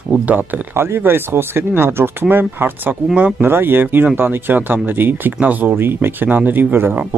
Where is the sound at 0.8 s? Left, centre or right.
Right.